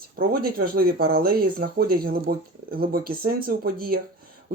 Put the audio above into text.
Проводять важливі паралелі, знаходять глибокі сенси у подіях.